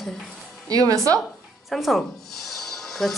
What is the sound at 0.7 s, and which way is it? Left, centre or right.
Speech, right.